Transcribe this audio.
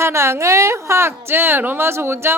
사랑을 확증. 로마서 5장.